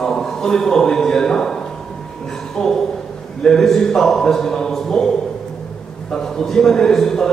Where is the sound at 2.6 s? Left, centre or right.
Centre.